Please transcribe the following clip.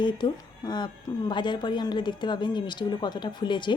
যেহেতু ভাজার পরই আপনারা দেখতে পাবেন যে মিষ্টিগুলো কতটা ফুলেছে।